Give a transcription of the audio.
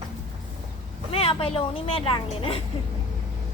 แม่เอาไปลงนี่แม่ดังเลยนะ